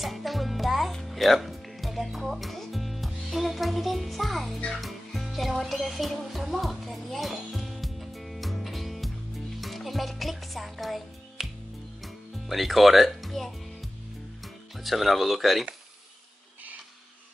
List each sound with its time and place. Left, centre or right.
0.0 s music: centre
9.6 s speech: centre
12.0 s music: centre
14.4 s speech: centre